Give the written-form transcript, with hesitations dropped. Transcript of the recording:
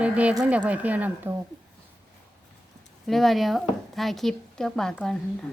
เด็กๆมันอยากไปเที่ยวน้ำตก เลยว่าเดี๋ยวถ่ายคลิปจักบาทก่อน.